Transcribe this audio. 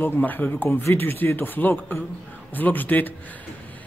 مرحبا بكم في فيديو جديد و vlog جديد.